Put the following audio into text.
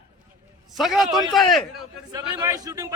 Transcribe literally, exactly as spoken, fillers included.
सगळं तुमचं आहे. सगळी माझी शूटिंग.